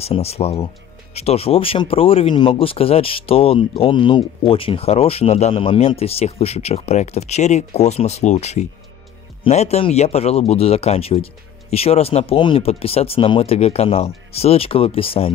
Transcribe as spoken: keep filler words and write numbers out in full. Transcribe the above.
На славу. Что ж, в общем, про уровень могу сказать, что он, ну, очень хороший на данный момент из всех вышедших проектов Черри, Космос лучший. На этом я, пожалуй, буду заканчивать. Еще раз напомню подписаться на мой ТГ-канал, ссылочка в описании.